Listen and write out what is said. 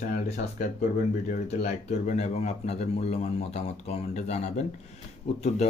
চ্যানেলটি সাবস্ক্রাইব করবেন, ভিডিওটিতে লাইক করবেন এবং আপনাদের মূল্যবান মতামত কমেন্টে জানাবেন। উত্তর দেওয়ার।